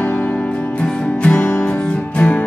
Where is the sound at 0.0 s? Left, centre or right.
Left.